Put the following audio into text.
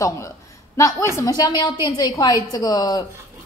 动了。那为什么下面要垫这一块这个？